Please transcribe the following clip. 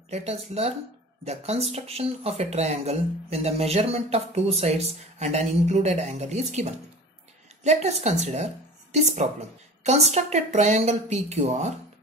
Let us learn the construction of a triangle when the measurement of two sides and an included angle is given. Let us consider this problem. Construct a triangle PQR.